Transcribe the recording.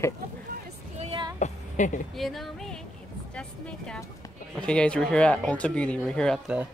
Of course, Kuya. You know me, it's just makeup. Okay guys, we're here at Ulta Beauty. We're here at the